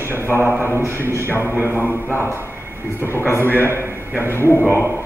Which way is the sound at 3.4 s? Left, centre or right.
Right.